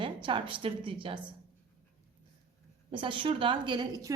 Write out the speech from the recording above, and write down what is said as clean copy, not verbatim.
Çarpıştırdı diyeceğiz. Mesela şuradan gelin iki.